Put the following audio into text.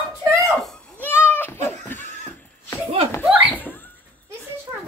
Two! Yeah! What? This is her.